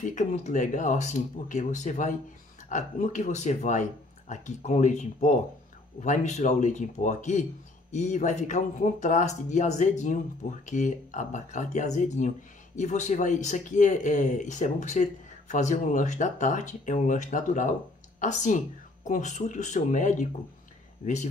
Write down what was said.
Fica muito legal assim, porque você vai, no que você vai aqui com leite em pó, vai misturar o leite em pó aqui e vai ficar um contraste de azedinho, porque abacate é azedinho. E você vai, isso aqui isso é bom para você fazer um lanche da tarde, é um lanche natural. Assim, consulte o seu médico, vê se